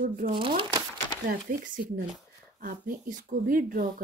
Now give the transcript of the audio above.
Draw traffic signal, आपने इसको भी ड्रॉ।